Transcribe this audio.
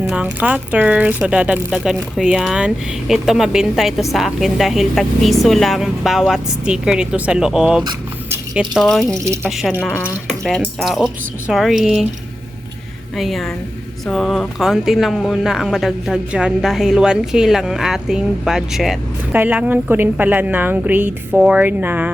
Ng cutter. So, dadagdagan ko yan. Ito, mabenta ito sa akin dahil tagpiso lang bawat sticker dito sa loob. Ito, hindi pa siya na benta. Oops, sorry. Ayan. So, kaunti lang muna ang madagdag dyan dahil 1K lang ang ating budget. Kailangan ko rin pala ng grade 4 na.